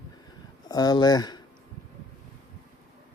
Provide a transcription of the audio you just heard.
Але.